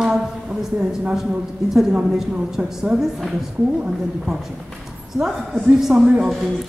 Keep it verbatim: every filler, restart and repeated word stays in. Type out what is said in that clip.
Have obviously an international interdenominational church service at the school and then departure. So that's a brief summary of the.